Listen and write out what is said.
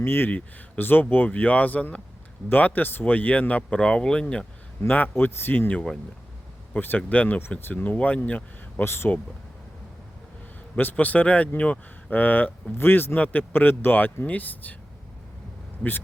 Мірі зобов'язана дати своє направлення на оцінювання повсякденного функціонування особи. Безпосередньо визнати придатність.